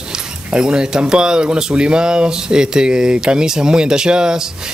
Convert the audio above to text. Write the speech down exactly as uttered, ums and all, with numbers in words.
Algunos estampados, algunos sublimados, este, camisas muy entalladas.